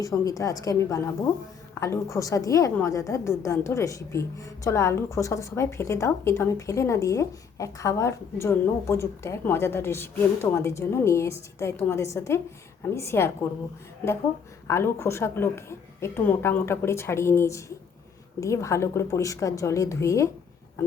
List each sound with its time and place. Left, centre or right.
0.0 s a woman's voice: centre
14.7 s a woman's voice: centre